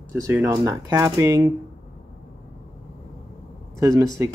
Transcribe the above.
Just so you know, I'm not capping. It says Mystic